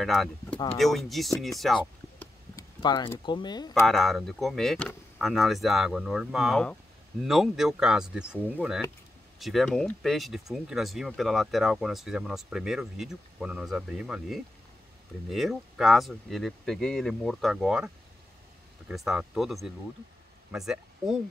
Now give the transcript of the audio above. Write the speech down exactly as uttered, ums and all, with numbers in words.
Verdade. Ah. Deu o indício inicial. Pararam de comer. Pararam de comer. Análise da água normal. Normal. Não deu caso de fungo, né? Tivemos um peixe de fungo que nós vimos pela lateral quando nós fizemos nosso primeiro vídeo, quando nós abrimos ali. Primeiro caso, ele peguei ele morto agora, porque ele estava todo veludo, mas é um.